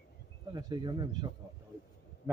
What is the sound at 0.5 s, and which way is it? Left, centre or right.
Speech, centre.